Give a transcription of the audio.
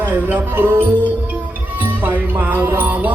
ได้รับรู้ ไปมาราว